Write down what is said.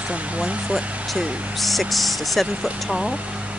From 1 foot to 6 to 7 foot tall.